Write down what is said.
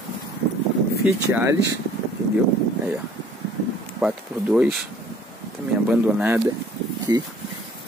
Fiat Allis, entendeu? Aí, ó, 4x2, também abandonada aqui.